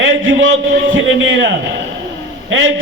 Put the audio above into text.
এই যুবক ছেলে মেয়েরা, এই।